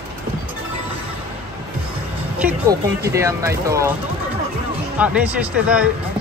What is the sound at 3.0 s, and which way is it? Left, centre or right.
Speech, centre.